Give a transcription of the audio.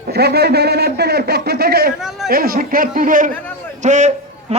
সকল গণমাধ্যমের পক্ষ থেকে এই শিক্ষার্থীদের যে।